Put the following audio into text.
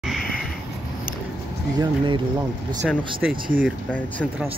Ja, Nederland. We zijn nog steeds hier bij het Centraal.